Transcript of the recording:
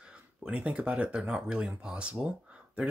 But when you think about it, they're not really impossible. They're